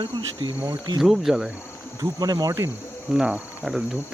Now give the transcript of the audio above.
Mortein. ধূপ জ্বালায়। ধূপ মানে মর্টিন? না, একটা ধূপ।